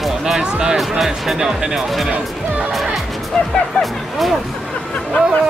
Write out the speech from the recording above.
哇，nice nice nice，can 了 can 了 can 了。